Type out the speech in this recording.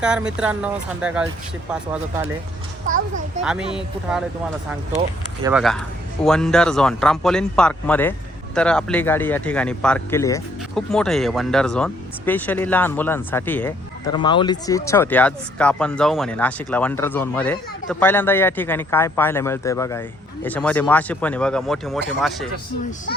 नमस्कार मित्रांनो, संध्याकाळचे 5 वाजत आले. आम्ही कुठं आलो तुम्हाला सांगतो. हे बघा, wonder zone trampoline पार्कमध्ये. तर आपली गाडी या ठिकाणी पार्क केली आहे. खूप मोठं आहे wonder zone, specially लहान मुलांसाठी आहे. तर माऊलीची इच्छा होती आज का आपण जाऊ म्हणे नाशिकला वंडर झोनमध्ये. तर पहिल्यांदा या ठिकाणी काय पाहायला मिळतंय बघा हे. याच्यामध्ये मासे पण आहे बघा, मोठे मोठे मासे.